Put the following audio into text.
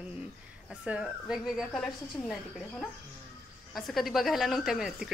असं वेगवेगळ्या कलरच्या चिमण्या आहे तिकडे, हो ना? असं कधी बघायला नव्हत्या मिळत तिकडे.